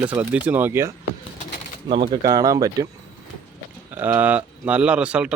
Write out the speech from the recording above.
ശ്രദ്ധിച്ച് നോക്കിയാൽ നമുക്ക് കാണാൻ പറ്റും. നല്ല റിസൾട്ട്.